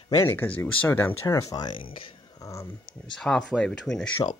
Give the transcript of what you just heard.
Mainly because it was so damn terrifying. It was halfway between a shop.